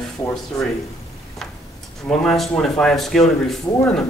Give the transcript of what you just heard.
4, 3. And one last one, if I have scale degree 4 in the